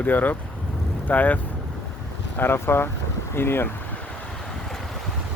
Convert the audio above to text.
Saudi Arab, Taif, Arafah union.